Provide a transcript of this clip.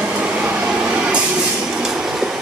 (no speech)